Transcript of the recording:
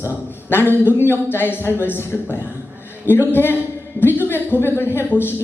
나는 능력자의 삶을 살 거야. 이렇게 믿음의 고백을 해보시기.